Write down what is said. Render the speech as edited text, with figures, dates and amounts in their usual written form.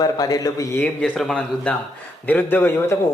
17 లోపు ఏం చేస్తారో మనం చూద్దాం. నిరుద్యోగ యువతకు.